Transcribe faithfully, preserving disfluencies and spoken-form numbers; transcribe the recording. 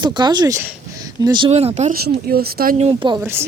То кажуть, не живи на першому і останньому поверсі.